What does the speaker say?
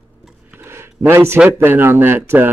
Nice hit then on that